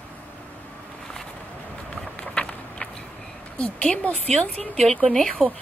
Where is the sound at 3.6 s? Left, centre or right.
Left.